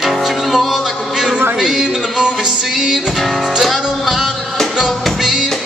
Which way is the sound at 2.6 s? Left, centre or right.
Centre.